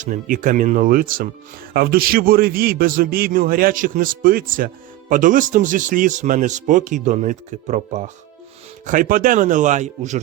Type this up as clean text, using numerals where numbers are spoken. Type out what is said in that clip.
І каміннолицем, а в душі буревій без обіймів гарячих не спиться, падолистом зі сліз мене спокій до нитки пропах. Хай паде Менелай у.